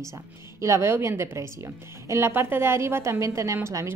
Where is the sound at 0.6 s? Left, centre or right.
Right.